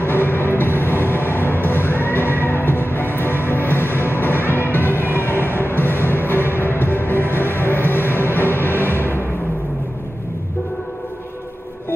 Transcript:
(no speech)